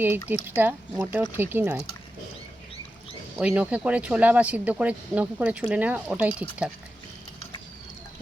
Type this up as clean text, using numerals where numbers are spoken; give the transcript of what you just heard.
এই টিপসটা মোটেও ঠিকই নয়। ওই নখে করে ছোলা বা সিদ্ধ করে নখে করে ছুলে নেওয়া ওটাই ঠিকঠাক।